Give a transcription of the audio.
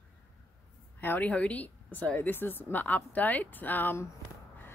Howdy hody. So this is my update.